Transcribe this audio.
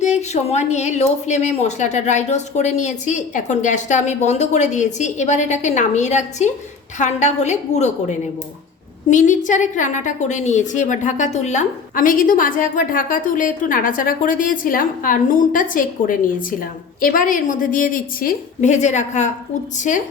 এক সময় নিয়ে লো ফ্লেমে মশলাটা ড্রাই রোস্ট করে নিয়েছি। এখন গ্যাসটা আমি বন্ধ করে দিয়েছি। এবার এটাকে নামিয়ে রাখছি, ঠান্ডা হলে গুঁড়ো করে নেব। মিনিট চারেক রান্নাটা করে নিয়েছি। এবার ঢাকা তুললাম। আমি কিন্তু মাঝে একবার ঢাকা তুলে একটু নাড়াচাড়া করে দিয়েছিলাম আর নুনটা চেক করে নিয়েছিলাম। এবার এর মধ্যে দিয়ে দিচ্ছি ভেজে রাখা উচ্ছে।